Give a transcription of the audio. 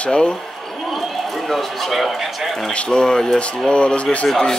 Show. Yes, Lord, yes, Lord. Let's go see these.